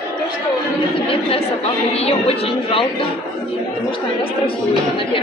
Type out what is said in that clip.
То, что это бедная собака, ее очень жалко, потому что она стрессует, она.